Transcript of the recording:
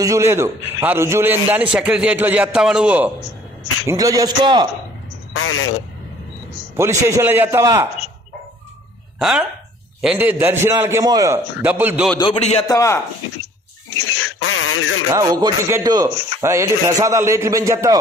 రుజువు లేదు. ఆ రుజువు లేని దాన్ని సెక్రటరియట్లో చేస్తావా నువ్వు? ఇంట్లో చేసుకో. పోలీస్ స్టేషన్లో చేస్తావా? ఏంటి దర్శనాలకేమో డబ్బులు దోపిడీ చేస్తావా? ఒక్కో టికెట్ ఏంటి ప్రసాదాల రేట్లు పెంచేస్తావు.